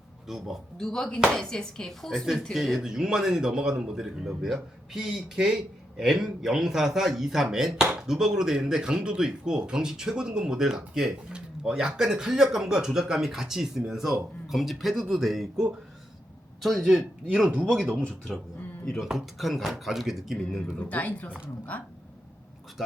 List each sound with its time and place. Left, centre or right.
0.3 s speech: centre
0.8 s speech: centre
2.8 s speech: centre
20.7 s speech: left